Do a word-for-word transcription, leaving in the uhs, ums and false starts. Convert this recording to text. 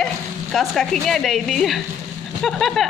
Kaos kakinya ada ini.